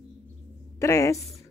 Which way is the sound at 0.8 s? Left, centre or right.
Centre.